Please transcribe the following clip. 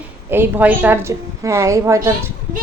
এই ভয়টার, হ্যাঁ, এই ভয়টার।